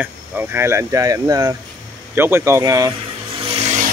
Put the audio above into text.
Còn hai là anh trai ảnh chốt cái con.